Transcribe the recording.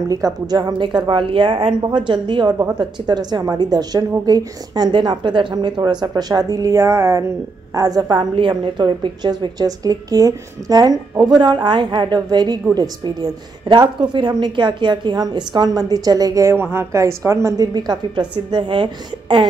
Family का पूजा हमने करवा लिया एंड बहुत जल्दी और बहुत अच्छी तरह से हमारी दर्शन हो गई। And then after that हमने थोड़ा सा प्रसादी लिया and as a family हमने थोड़े pictures pictures click किए and overall I had a very good experience. रात को फिर हमने क्या किया कि हम इस्कॉन मंदिर चले गए। वहाँ का इस्कॉन मंदिर भी काफ़ी प्रसिद्ध है। एंड।